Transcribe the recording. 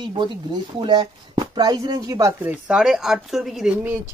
बहुत ही ग्रेसफुल है। Price range की बात करें 850 रुपए की रेंज में ये।